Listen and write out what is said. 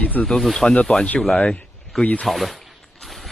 一直都是穿着短袖来割野草的。